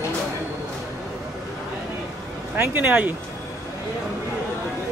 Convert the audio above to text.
Thank you Neha ji.